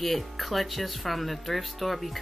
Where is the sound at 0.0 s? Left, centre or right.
Centre.